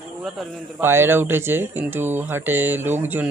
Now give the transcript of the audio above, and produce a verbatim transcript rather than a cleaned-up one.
পায়রা উঠেছে, কিন্তু হাটে লোকজন।